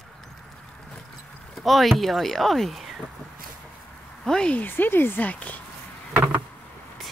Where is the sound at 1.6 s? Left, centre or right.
Centre.